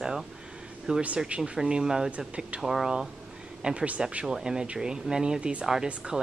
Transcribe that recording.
Who were searching for new modes of pictorial and perceptual imagery. Many of these artists